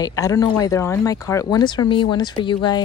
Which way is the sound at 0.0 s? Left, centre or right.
Centre.